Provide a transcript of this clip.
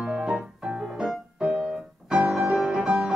(no speech)